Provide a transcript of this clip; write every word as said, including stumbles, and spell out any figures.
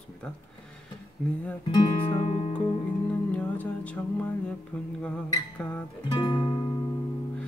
내 앞에서 웃고 있는 여자 정말 예쁜 것 같아.